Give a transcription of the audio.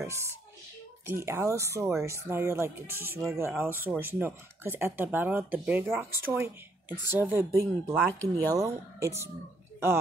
The Allosaurus. Now you're like, it's just regular Allosaurus. No, because at the Battle at the Big Rocks toy, instead of it being black and yellow, it's